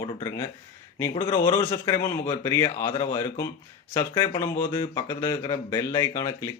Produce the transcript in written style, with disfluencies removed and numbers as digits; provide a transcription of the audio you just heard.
போட்டு விட்ருங்க. நீங்கள் கொடுக்குற ஒரு ஒரு சப்ஸ்கிரைபும் நமக்கு ஒரு பெரிய ஆதரவாக இருக்கும். சப்ஸ்கிரைப் பண்ணும்போது பக்கத்தில் இருக்கிற பெல் ஐக்கானை கிளிக்.